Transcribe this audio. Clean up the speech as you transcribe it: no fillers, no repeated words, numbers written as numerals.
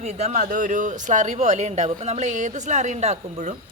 വിധം അതൊരു സ്ലറി പോലെ ഉണ്ടാവും. അപ്പോൾ നമ്മൾ ഏത് സ്ലറി ഉണ്ടാക്കുമ്പോഴും